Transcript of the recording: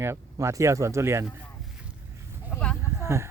ครับมาเที่ยวสวนทุเรียน